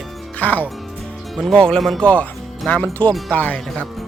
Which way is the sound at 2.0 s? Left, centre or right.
Left.